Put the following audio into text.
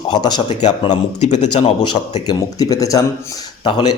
হতাশা থেকে আপনারা মুক্তি পেতে চান, অবসাদ থেকে মুক্তি পেতে চান, তাহলে।